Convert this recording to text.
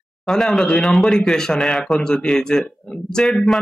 তাহলে আমরা 2 নম্বর ইকুয়েশনে এখন যদি এই যে জেড মান।